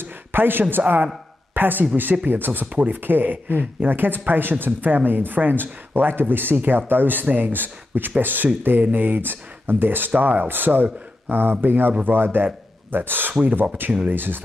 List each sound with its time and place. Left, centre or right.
0.0 s a man's voice: right
14.1 s speech: right